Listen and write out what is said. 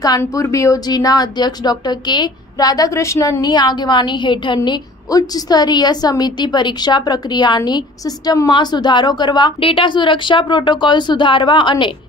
કાનપુર બીઓજીના અધ્યક્ષ ડોક્ટર કે રાધાકૃષ્ણનની આગેવાની હેઠળની ઉચ્ચ સ્તરીય સમિતિ પરીક્ષા પ્રક્રિયાની સિસ્ટમમાં સુધારો કરવા, ડેટા સુરક્ષા પ્રોટોકોલ સુધારવા અને